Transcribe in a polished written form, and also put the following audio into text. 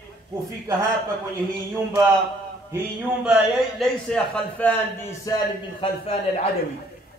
Kufika hapa kwenye hii nyumba. Hii nyumba laisa ya Khalfan bin Salim bin Khalfan al-Adawi.